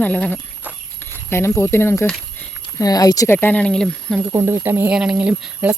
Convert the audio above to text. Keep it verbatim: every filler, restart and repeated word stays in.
നല്ലതാണ്. കാരണം പോത്തിനെ നമുക്ക് അഴിച്ച് കെട്ടാനാണെങ്കിലും നമുക്ക് കൊണ്ടുവിട്ടാൽ മേയാനാണെങ്കിലും ഉള്ള.